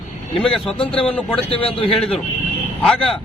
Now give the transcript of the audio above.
ನಿಮಗೆ ಸ್ವಾತಂತ್ರ್ಯವನ್ನು ಕೊಡುತ್ತೇವೆ ಎಂದು ಹೇಳಿದರು. ಆಗ.